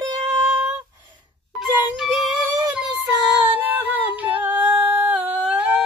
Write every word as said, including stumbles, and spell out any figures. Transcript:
जङ्गे निशान हाम्रो।